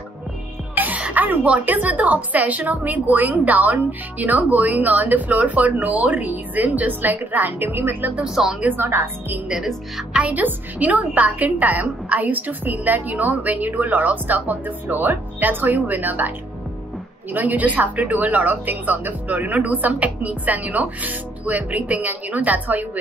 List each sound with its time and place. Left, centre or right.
0.7 s music: right
1.7 s a woman's voice: right
7.5 s speech: right
10.2 s a woman's voice: right